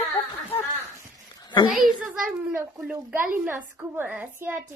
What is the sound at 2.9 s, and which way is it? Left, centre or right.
A woman's voice, centre.